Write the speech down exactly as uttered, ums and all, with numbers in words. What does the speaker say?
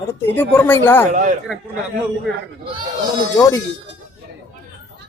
அடுத்து இது குருமைங்களா? இன்னொன்று ஜோடிக்கு.